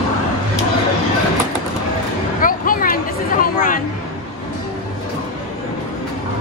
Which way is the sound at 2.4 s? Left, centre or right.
Left.